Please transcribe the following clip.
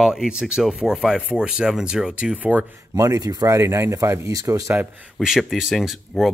860-454-7024, Monday through Friday, 9 to 5 East Coast type. We ship these things worldwide.